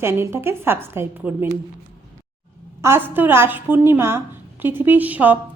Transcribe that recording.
চ্যানেলটাকে সাবস্ক্রাইব করবেন। আজ তো রাস পূর্ণিমা, পৃথিবীর সব।